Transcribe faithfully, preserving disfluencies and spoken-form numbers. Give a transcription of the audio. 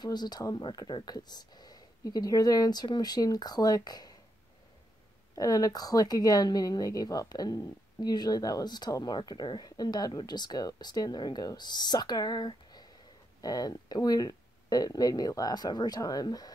It was a telemarketer, because you could hear the answering machine click, and then a click again, meaning they gave up, and usually that was a telemarketer, and Dad would just go, stand there and go, sucker! And we, it made me laugh every time.